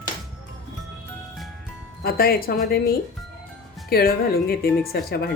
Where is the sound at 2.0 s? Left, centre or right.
Left.